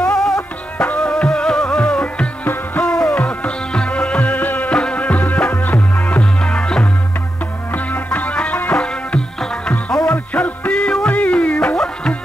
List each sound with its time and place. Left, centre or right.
0.0 s music: centre